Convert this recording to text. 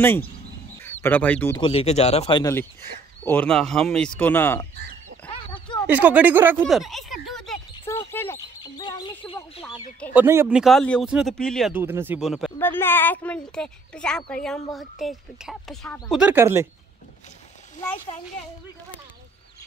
नहीं, बड़ा भाई दूध को लेके जा रहा है फाइनली। और ना हम इसको ना, इसको गड़ी को रख उधर। इसका दूध और नहीं, अब निकाल लिया उसने, तो पी लिया दूध नसीबों ने। मैं एक मिनट पेशाब कर रहा हूँ, बहुत तेज पेशाब। उधर कर ले। लाइट।